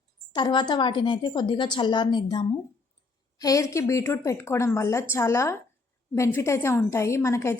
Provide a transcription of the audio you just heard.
తర్వాత వాటిని అయితే కొద్దిగా చల్లారనిద్దాము. హెయిర్కి బీట్రూట్ పెట్టుకోవడం వల్ల చాలా బెనిఫిట్ అయితే ఉంటాయి మనకైతే.